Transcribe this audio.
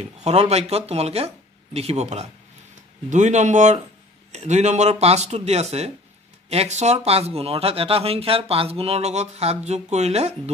সৰল বাক্যত তোমালোকে লিখিব পাৰা। 2 নম্বৰৰ 5টোত দি আছে এক্সৰ 5 গুণ, অৰ্থাৎ এটা সংখ্যাৰ 5 গুণৰ লগত 7 যোগ কৰিলে।